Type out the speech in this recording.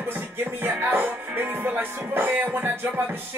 But she give me an hour. Make me feel like Superman when I jump out the shit.